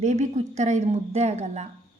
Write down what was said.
Baby quick ಥರ ಇದು ಮುದ್ದೆ ಆಗಲ್ಲ.